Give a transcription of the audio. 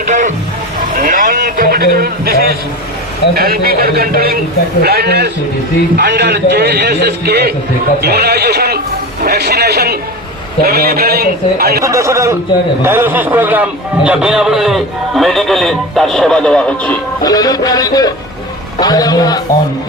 Non-communicable disease and for controlling blindness under JSSK, immunization, vaccination, family planning and national dialysis program, যা বিনামূল্যে মেডিকেলে তার সেবা দেওয়া হচ্ছে। আমি অনুপ্রাণিত। আজ আমরা On.